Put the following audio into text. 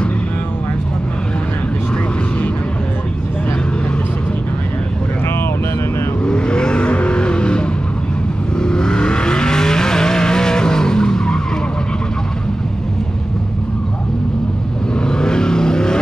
No, I was talking about the one that the straight machine of the 69 or whatever. Oh, no, no, no.